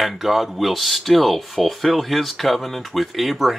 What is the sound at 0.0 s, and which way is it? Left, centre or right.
Speech, centre.